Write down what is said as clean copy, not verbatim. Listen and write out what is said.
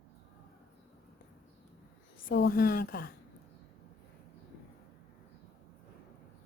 โซ่5ค่ะ